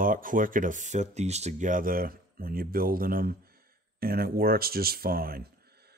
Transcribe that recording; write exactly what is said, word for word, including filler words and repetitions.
A lot quicker to fit these together when you're building them, and it works just fine.